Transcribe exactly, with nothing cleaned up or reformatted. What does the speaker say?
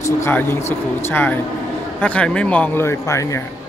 สุขาหญิงสุขูชาย ถ้าใครไม่มองเลยไปเนี่ย